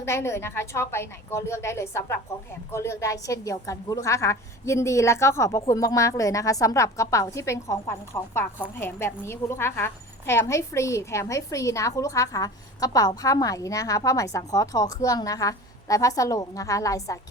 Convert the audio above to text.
ได้เลยนะคะ ชอบไปไหนก็เลือกได้เลยสำหรับของแถมก็เลือกได้เช่นเดียวกันคุณลูกค้าคะยินดีและก็ขอบพระคุณมากๆเลยนะคะสำหรับกระเป๋าที่เป็นของขวัญของฝากของแถมแบบนี้คุณลูกค้าคะแถมให้ฟรีแถมให้ฟรีนะคุณลูกค้าคะกระเป๋าผ้าไหมนะคะ ผ้าไหมสังเคราะห์ทอเครื่องนะคะลายผ้าสโลงนะคะ ลายสาเก